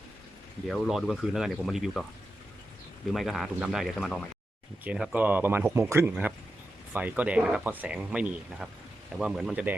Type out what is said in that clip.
เดี๋ยวรอดูกลางคืนแล้วกันเดี๋ยวผมมารีวิวต่อ หรือไม่ก็หาถุงดำได้เดี๋ยวจะมาลองใหม่โอเคนะครับก็ประมาณ6:30นะครับ ไฟก็แดงนะครับเพราะแสงไม่มีนะครับ แต่ว่าเหมือนมันจะแดง